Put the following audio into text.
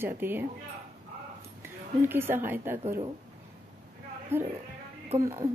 जाती है, उनकी सहायता करो। पर।